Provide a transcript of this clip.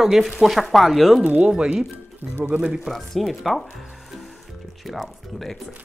Alguém ficou chacoalhando o ovo aí, jogando ele pra cima e tal. Deixa eu tirar o durex aqui.